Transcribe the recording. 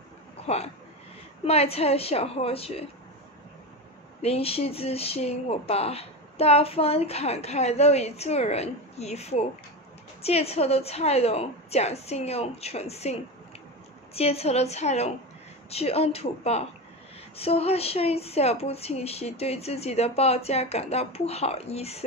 款。卖菜小伙子，临时之心我爸，大方慷慨，乐于助人，姨父。借车的菜农讲信用，诚信。借车的菜农知恩图报，说话声音小不清晰，对自己的报价感到不好意思。